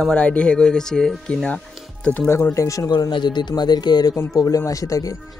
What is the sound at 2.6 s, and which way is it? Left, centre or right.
Speech, left.